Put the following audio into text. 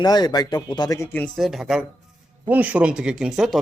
না এই বাইকটা কোথা থেকে কিনছে, ঢাকার কোন শোরুম থেকে কিনছে। তো।